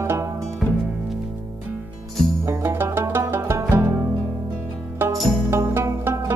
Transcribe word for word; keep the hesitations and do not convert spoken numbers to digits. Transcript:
(no speech)